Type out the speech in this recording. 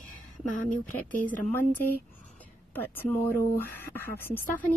My meal prep days are on Monday, but tomorrow I have some stuff I need.